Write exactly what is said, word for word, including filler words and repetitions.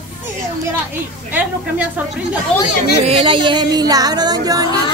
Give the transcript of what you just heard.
Sí, mira, y es lo que me ha sorprendido hoy en este. Mira, y ese milagro, don Johnny.